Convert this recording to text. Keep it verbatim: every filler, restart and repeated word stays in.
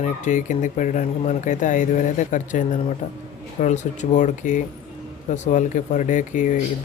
Connect చేయి కిందకి పెట్టడానికి మనకైతే ఐదు వేలు అయితే ఖర్చు అయిందనమాట. వాళ్ళ స్విచ్ బోర్డ్కి ప్లస్ వాళ్ళకి పర్ డేకి.